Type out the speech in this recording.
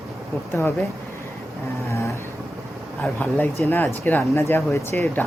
করতে হবে। আর ভাল লাগছে না আজকে রান্না যা হয়েছে।